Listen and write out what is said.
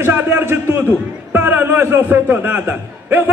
Já deram de tudo, para nós não faltou nada. Eu vou.